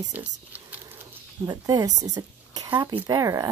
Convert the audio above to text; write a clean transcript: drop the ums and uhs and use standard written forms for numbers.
But this is a capybara.